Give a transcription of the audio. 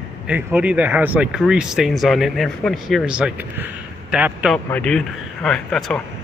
A hoodie that has like grease stains on it, and everyone here is like dapped up, my dude. All right, that's all.